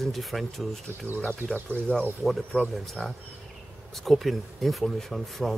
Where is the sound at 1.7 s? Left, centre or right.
Left.